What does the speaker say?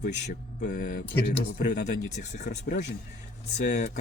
Вище при наданні цих всіх розпоряджень. Це.